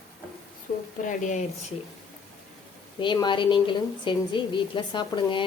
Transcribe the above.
சூப்பராக ரெடி ஆயிடுச்சு. இதே மாதிரி நீங்களும் செஞ்சு வீட்டில் சாப்பிடுங்க.